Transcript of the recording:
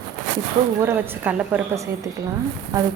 இப்போ ஊற வச்ச கடலப்பருப்பை சேர்த்துக்கலாம். அது.